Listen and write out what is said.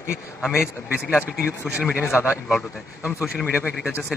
कि हमें बेसिकली आजकल के youth social media में ज़्यादा इन्वॉल्व होते हैं, तो हम सोशल मीडिया को एग्रीकल्चर से।